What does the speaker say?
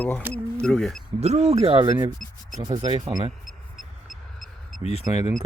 Drugie. Drugie, ale nie, trochę zajechane. Widzisz tą jedynkę?